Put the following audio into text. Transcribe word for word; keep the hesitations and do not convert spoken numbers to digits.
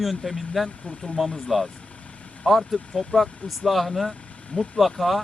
Yönteminden kurtulmamız lazım. Artık toprak ıslahını mutlaka.